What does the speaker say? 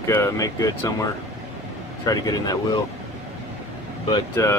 Make good somewhere. Try to get in that wheel. But